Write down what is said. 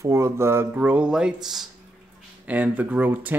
For the grow lights and the grow tent.